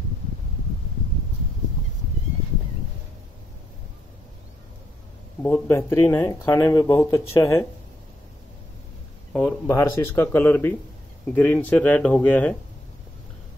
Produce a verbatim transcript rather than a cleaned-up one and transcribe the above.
बहुत बेहतरीन है, खाने में बहुत अच्छा है और बाहर से इसका कलर भी ग्रीन से रेड हो गया है।